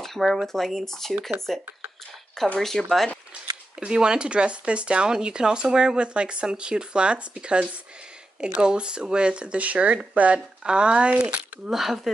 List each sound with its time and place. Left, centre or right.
0.0 s a sound: centre
0.5 s speech: centre
3.8 s speech: centre
11.7 s speech: centre